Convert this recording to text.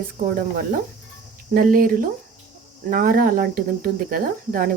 వేసుకోవడం వల్ల నల్లేరులో నార అలాంటిది ఉంటుంది కదా, దాని.